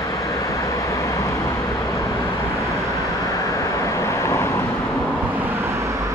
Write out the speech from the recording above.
(no speech)